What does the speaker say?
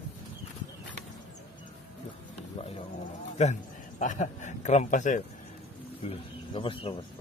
Iwak ya ngono. Dan krempes e. Lepas.